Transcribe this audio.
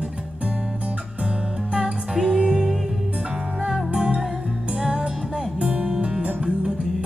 Has been a ruin of many a blue.